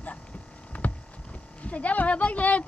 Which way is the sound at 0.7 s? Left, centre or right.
Left.